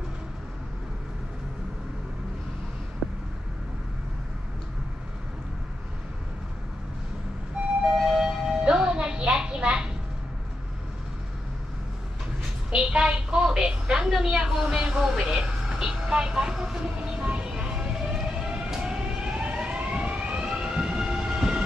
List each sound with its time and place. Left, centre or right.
7.6 s vehicle: right
8.0 s music: centre
12.7 s a sound: centre
14.8 s speech: centre
17.0 s vehicle: centre